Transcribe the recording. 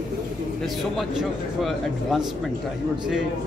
There's so much of advancement, I would say.